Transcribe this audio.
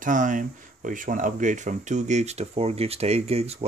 time, or you just want to upgrade from 2 gigs to 4 gigs to 8 gigs.